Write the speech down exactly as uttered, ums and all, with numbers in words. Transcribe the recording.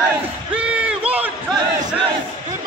We want justice.